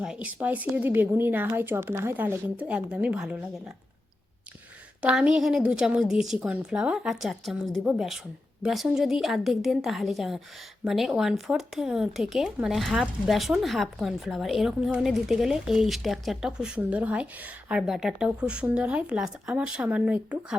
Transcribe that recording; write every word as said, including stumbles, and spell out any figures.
হয়। স্পাইসি যদি বেগুনি না হয়, চপ না হয়, তাহলে কিন্তু একদমই ভালো লাগে না। তো আমি এখানে দু চামচ দিয়েছি কর্নফ্লাওয়ার আর চার চামচ দিব বেসন। বেসন যদি অর্ধেক দেন তাহলে মানে ওয়ান ফোর্থ থেকে মানে হাফ বেসন হাফ কর্নফ্লাওয়ার এরকম ধরনের দিতে গেলে এই স্ট্রাকচারটা খুব সুন্দর হয় আর ব্যাটারটাও খুব সুন্দর হয়। প্লাস আমার সামান্য একটু খাবার।